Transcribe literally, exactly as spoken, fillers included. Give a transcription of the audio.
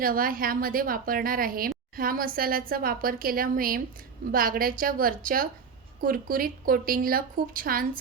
रवा ह्यामध्ये वापरणार आहे. हा मसाल्याचा वापर केल्यामुळे बागड्याच्या वरच्या कुरकुरीत कोटिंगला खूप छान.